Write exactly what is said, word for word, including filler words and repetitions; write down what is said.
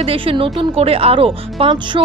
দেশে নতুন করে আরও পাঁচশো।